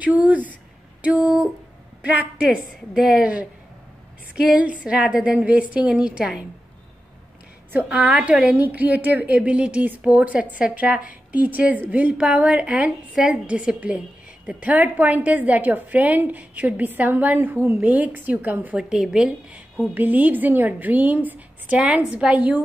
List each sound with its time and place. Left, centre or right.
0.0 s a woman's voice: centre
8.1 s a woman's voice: centre
8.5 s a woman's voice: right
18.8 s a woman's voice: centre
19.9 s a woman's voice: right